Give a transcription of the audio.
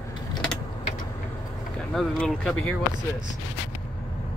Got another little cubby here. What's this?